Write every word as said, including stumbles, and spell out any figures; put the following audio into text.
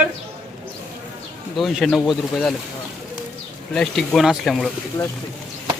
दोनशे नव्वद रुपये झाले, प्लॅस्टिक गोण असल्यामुळं. प्लास्टिक.